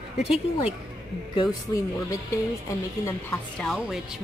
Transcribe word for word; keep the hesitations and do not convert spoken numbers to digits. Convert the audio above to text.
They're taking like ghostly morbid things and making them pastel, which